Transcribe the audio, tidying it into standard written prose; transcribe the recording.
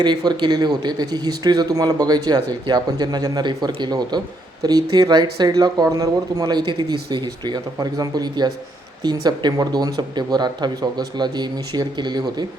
Refer केलेले होते त्याची हिस्ट्री जर तुम्हाला बघायची असेल की आपण ज्यांना ज्यांना रेफर केलं होतं, तर इथे राईट साईडला कॉर्नरवर तुम्हाला इथे ती दिसते हिस्ट्री. आता फॉर एक्झाम्पल इतिहास 3 सप्टेंबर, 2 सप्टेंबर, 28 ऑगस्टला जे मी शेअर केलेले होते.